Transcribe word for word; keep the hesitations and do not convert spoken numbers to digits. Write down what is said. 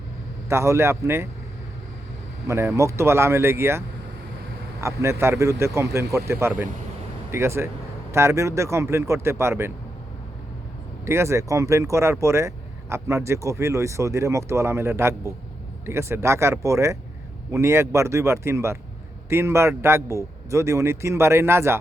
তাহলে আপনি মানে মক্তবাল আমেলে গিয়া আপনি তার বিরুদ্ধে কমপ্লেন করতে পারবেন, ঠিক আছে? তার বিরুদ্ধে কমপ্লেন করতে পারবেন, ঠিক আছে? কমপ্লেন করার পরে আপনার যে কফিল ওই সৌদিরে মক্তবাল আমেলে ডাকবো, ঠিক আছে? ডাকার পরে উনি একবার, দুইবার, তিনবার, তিনবার ডাকবো। যদি উনি তিনবারেই না যা।